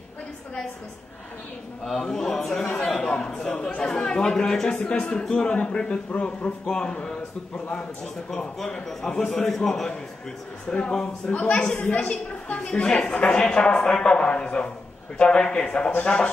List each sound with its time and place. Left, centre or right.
1.9 s a man's voice: centre
11.4 s a man's voice: left; by 16.3 s centre